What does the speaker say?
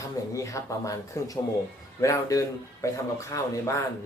ทำอย่างนี้ครับประมาณครึ่งชั่วโมง เวลาเราเดินไปทำกับข้าวในบ้าน